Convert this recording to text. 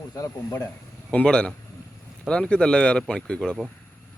കൊമ്പടാ. കൊമ്പടാനോ? അതാണ് എനിക്ക് ഇതല്ല വേറെ പണിക്ക് പോയിക്കോളെ. അപ്പോൾ.